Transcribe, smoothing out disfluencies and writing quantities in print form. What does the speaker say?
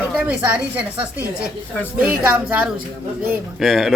Item સારી છે ને સસ્તી છે, બે કામ સારું છે બે.